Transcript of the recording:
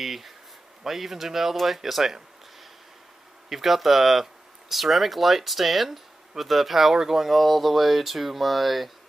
Am I even zoomed out all the way? Yes, I am. You've got the ceramic light stand with the power going all the way to my